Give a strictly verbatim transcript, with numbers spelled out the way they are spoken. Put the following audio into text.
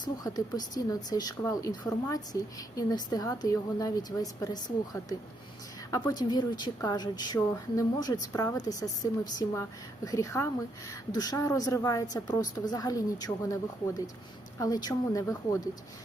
Слухати постійно цей шквал інформації і не встигати його навіть весь переслухати. А потім віруючі кажуть, що не можуть справитися з цими всіма гріхами, душа розривається, просто взагалі нічого не виходить. Але чому не виходить?